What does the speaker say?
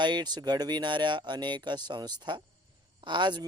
घडविणाऱ्या अनेक संस्था आज.